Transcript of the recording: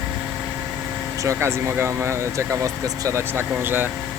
Przy okazji mogę Wam ciekawostkę sprzedać taką, że